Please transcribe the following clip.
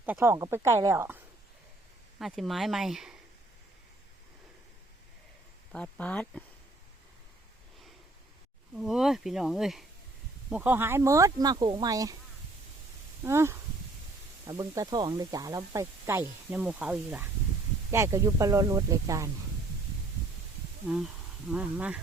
ตาทองก็ไปใกล้แล้ว มาสิไม้ใหม่ ปาดปาด โอ้ย พี่น้องเอ้ย หมู่เขาหายเมิดมาโขกใหม่ เออ ถ้าเบิ่งตาทองเลยจ้า เราไปไกลในหมู่เขาอีกล่ะ ยายก็อยู่ปะรถเลยจ้านี่ เอา มา มา